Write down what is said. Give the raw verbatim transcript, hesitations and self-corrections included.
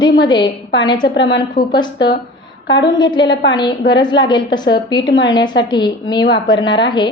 दुधीमध्ये पाण्याचं प्रमाण खूप असतं. काढून घेतलेलं पाणी गरज लागेल तसं पीठ मळण्यासाठी मी वापरणार आहे.